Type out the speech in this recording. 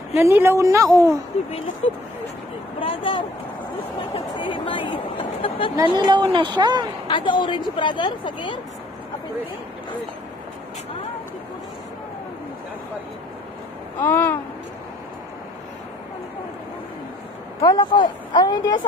Nanilaw na oh. Brother, si Himay. Nanilaw na siya. Ada orange, brother, sagir? Apindi? Ah, decoration. Ah. Kala ko, ay hindi sa